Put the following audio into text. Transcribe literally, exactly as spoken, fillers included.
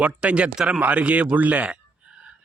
ஒட்டன்சத்திரம் அருகே உள்ள.